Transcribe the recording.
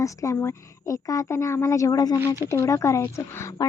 नसल्यामुळे एका हाताने आम्हाला जेवढं जमायचं तेवढं करायचो. पण.